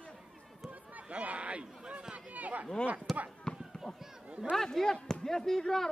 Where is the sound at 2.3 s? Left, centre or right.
Right.